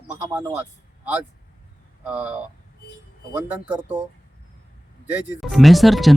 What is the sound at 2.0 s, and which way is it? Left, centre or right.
Speech, centre.